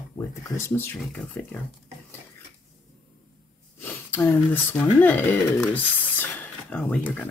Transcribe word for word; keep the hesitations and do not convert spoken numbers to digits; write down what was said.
with the Christmas tree. Go figure. And this one is, oh, well, you're gonna